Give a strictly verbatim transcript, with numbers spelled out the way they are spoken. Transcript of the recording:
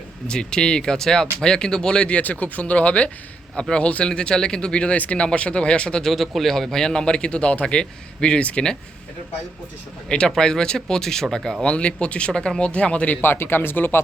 জি, ঠিক আছে। আ- ভাইয়া কিন্তু বলে দিয়েছে খুব সুন্দরভাবে। আপনারা হোলসেল নিতে চাইলে কিন্তু video screen number সাথে ভাইয়ার সাথে যোগাযোগ করলে হবে। ভাইয়ার নাম্বারে কিন্তু দেওয়া থাকে ভিডিও স্ক্রিনে। এটার প্রাইস পঁচিশশো টাকা। এটার প্রাইস রয়েছে পঁচিশশো টাকা। অনলি পঁচিশশো টাকার মধ্যে আমাদের এই পার্টি কামিজগুলো।